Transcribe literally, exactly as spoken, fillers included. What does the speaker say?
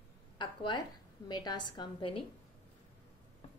Acquire Meta's company.